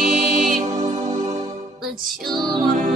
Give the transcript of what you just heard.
But you.